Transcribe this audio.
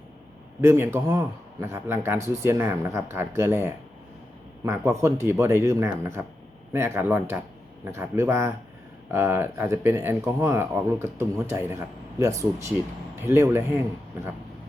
ดื่มแอลกอฮอล์นะครับร่างกายสูญเสียน้ำนะครับ ขาดเกลือแร่ มากกว่าคนที่บ่ได้ดื่มน้ำนะครับ ในอากาศร้อนจัดนะครับ หรือว่า อาจจะเป็นแอลกอฮอล์ออกฤทธิ์กระตุ้นหัวใจนะครับ เลือดสูบฉีดให้เร็วและแห้งนะครับ